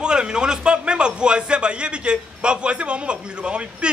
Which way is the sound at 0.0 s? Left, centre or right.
Centre.